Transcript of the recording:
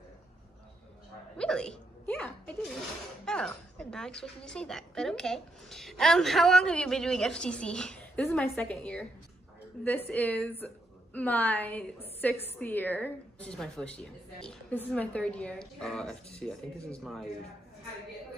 Really? Yeah, I do. Oh, I did not expect you to say that, but okay. How long have you been doing FTC? This is my second year. This is my sixth year. This is my first year. This is my third year. FTC, I think this is my